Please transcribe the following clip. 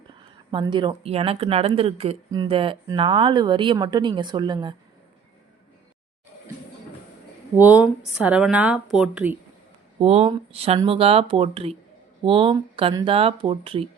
மந்திரம். எனக்கு நடந்திருக்கு. இந்த 4 வரியை மட்டும் நீங்கள் சொல்லுங்கள். ஓம் சரவணா போற்றி, ஓம் சண்முகா போற்றி, ஓம் கந்தா போற்றி.